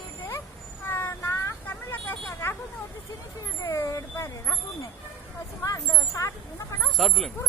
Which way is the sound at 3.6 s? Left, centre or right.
Left.